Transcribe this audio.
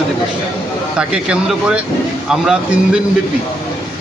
দিবস, তাকে কেন্দ্র করে আমরা 3 দিন ব্যাপী।